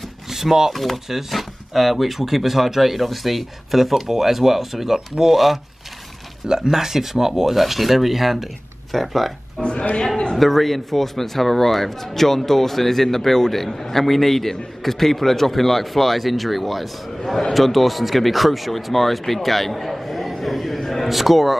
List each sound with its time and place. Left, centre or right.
0.3 s speech: centre
6.4 s speech: centre
9.6 s a woman's voice: left
10.3 s speech: centre